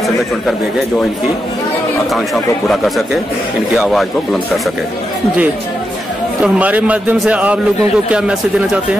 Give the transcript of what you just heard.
में चुनकर भेजें जो इनकी आकांक्षाओं को पूरा कर सके, इनकी आवाज़ को बुलंद कर सके। जी, तो हमारे माध्यम से आप लोगों को क्या मैसेज देना चाहते हैं?